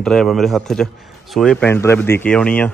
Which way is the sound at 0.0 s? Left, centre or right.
Centre.